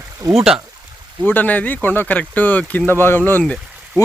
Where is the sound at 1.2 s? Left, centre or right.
Left.